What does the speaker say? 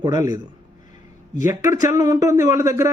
కూడా లేదు. ఎక్కడ చలనం ఉంటుంది వాళ్ళ దగ్గర?